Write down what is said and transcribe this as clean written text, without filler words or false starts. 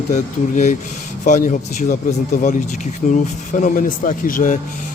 Ten turniej. Fajnie chłopcy się zaprezentowali z Dzikich Knurów. Fenomen jest taki, że